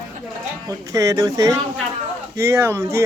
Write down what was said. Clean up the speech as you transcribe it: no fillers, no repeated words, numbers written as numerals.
โอเคดูสิ เยี่ยมเยี่ยม